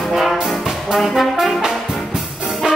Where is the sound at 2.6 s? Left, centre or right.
Right.